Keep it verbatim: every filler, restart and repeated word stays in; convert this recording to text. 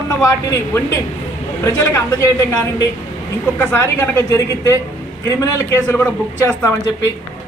ఉన్న వాటిని వండి ప్రజలకు అందజేయటం కానివ్వండి, ఇంకొకసారి కనుక జరిగితే క్రిమినల్ కేసులు కూడా బుక్ చేస్తామని చెప్పి.